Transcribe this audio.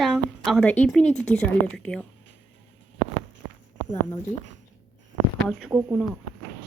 아, 나 인피니티 기술 알려줄게요. 왜 안 나오지? 아, 죽었구나.